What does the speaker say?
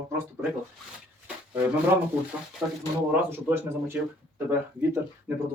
Просто приклад. Мембранна куртка, так як минулого разу, щоб дощ не замочив тебе, вітер не продував.